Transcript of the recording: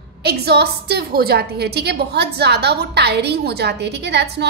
Exhaustive हो जाती है, ठीक है, बहुत ज़्यादा वो टायरिंग हो जाती है, ठीक है। That's not.